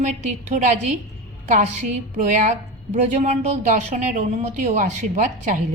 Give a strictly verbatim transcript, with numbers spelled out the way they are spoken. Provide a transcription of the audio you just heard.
তীর্থরাজি কাশী, প্রয়াগ, ব্রজমণ্ডল দর্শনের অনুমতি ও আশীর্বাদ চাহিলেন।